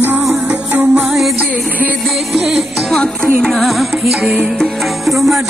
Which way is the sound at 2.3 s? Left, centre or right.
Centre.